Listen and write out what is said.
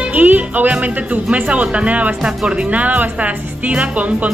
Y obviamente tu mesa botanera va a estar coordinada, va a estar asistida con un